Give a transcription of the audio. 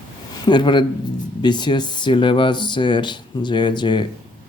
এরপরে বিসিএস সিলেবাসের যে যে